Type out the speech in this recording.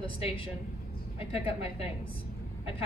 The station. I pick up my things. I